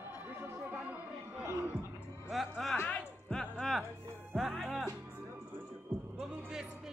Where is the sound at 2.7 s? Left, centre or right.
Left.